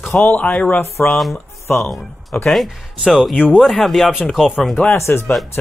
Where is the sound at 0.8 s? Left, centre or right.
Left.